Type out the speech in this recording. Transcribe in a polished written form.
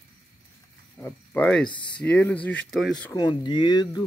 Rapaz, se eles estão escondidos.